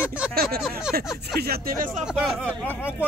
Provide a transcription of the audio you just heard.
Você já teve essa fase.